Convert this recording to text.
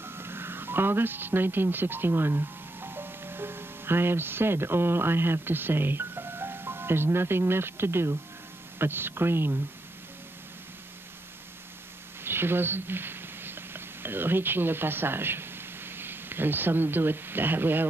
August 1961. I have said all I have to say. There's nothing left to do but scream. She was reaching the passage, and some do it. We have.